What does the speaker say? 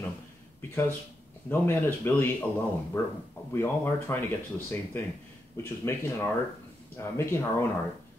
Because no man is really alone. We all are trying to get to the same thing, which is making an art, making our own art.